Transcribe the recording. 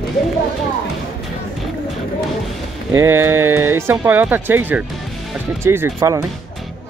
Esse é um Toyota Chaser. Acho que é Chaser que fala, né?